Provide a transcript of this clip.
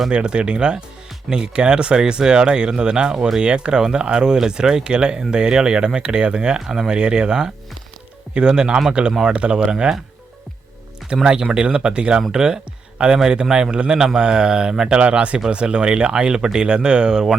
வந்து எடுத்துக்கிட்டிங்களா, இன்றைக்கி கிணறு சர்வீஸோட இருந்ததுன்னா ஒரு ஏக்கரை வந்து 60 லட்ச ரூபாய்க்கு கீழே இந்த ஏரியாவில் இடமே கிடையாதுங்க. அந்த மாதிரி ஏரியா தான் இது. வந்து நாமக்கல் மாவட்டத்தில் வருங்க. திம்மநாயக்கன்பட்டியிலேருந்து 10 கிலோமீட்ரு. அதே மாதிரி திம்மநாயக்கன்பட்டிலேருந்து நம்ம மெட்டலா ராசிபுரம் செல்லும் வரையில் ஆயில்பட்டியிலேருந்து ஒரு 1.